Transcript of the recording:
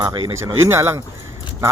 Kainags. Ano. Yun nga lang,